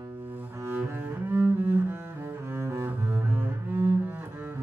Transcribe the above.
(no speech)